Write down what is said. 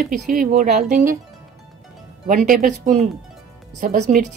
पिसी हुई वो डाल देंगे। 1 टेबलस्पून सब्ज़ मिर्ची।